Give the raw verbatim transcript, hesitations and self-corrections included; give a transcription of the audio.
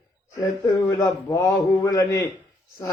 శత్రువుల బాహువులని.